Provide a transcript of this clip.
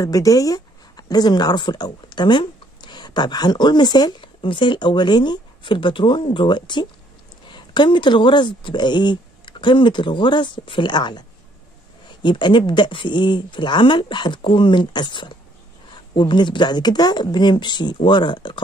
البداية لازم نعرفه الأول، تمام؟ طيب هنقول مثال. المثال الأولاني في الباترون دلوقتي، قمة الغرز بتبقى إيه؟ قمة الغرز في الأعلى، يبقى نبدأ في إيه؟ في العمل هتكون من أسفل، وبعد كده بنمشي ورا.